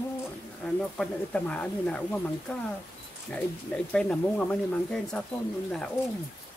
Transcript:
Ano pa na itamaan ni naum mangka. Naipay na mo nga man ni mangka saton naum.